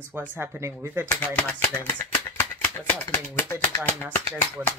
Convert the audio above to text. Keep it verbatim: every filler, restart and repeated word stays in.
What's happening with the divine masculines? What's happening with the divine masculines? What